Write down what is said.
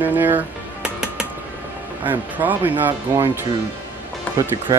In there. I am probably not going to put the crab.